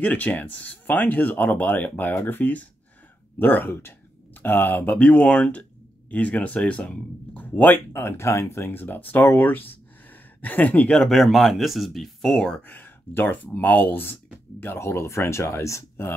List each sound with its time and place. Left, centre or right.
0.0 s speech: left
4.9 s speech: left
11.0 s speech: centre
12.4 s speech: centre
12.6 s speech: left
14.9 s speech: left